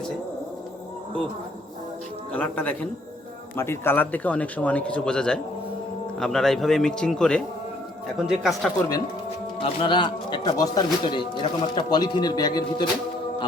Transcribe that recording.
খুব কালারটা দেখেন, মাটির কালার দেখে অনেক সময় অনেক কিছু বোঝা যায়। আপনারা এইভাবে মিক্সিং করে এখন যে কাজটা করবেন, আপনারা একটা বস্তার ভিতরে এরকম একটা পলিথিনের ব্যাগের ভিতরে।